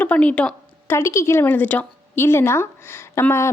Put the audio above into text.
பண்ணிட்டோம், தடுக்கி கீழே விழுந்துட்டோம். இல்லைன்னா நம்ம.